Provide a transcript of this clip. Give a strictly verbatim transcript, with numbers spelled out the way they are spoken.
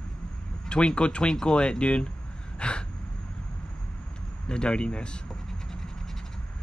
Twinkle, twinkle it, dude. The dirtiness.